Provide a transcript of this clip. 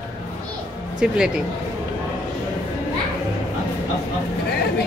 चिप्लेटी।